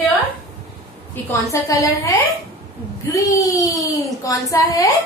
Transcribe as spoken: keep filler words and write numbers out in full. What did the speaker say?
ये कौन सा कलर है? ग्रीन। कौन सा है?